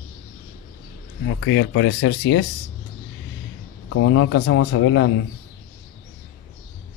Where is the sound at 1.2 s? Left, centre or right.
Left.